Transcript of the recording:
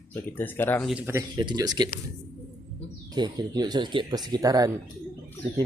So kita sekarang je cepat kita tunjuk sikit. Okay, kita tunjuk sikit persekitaran.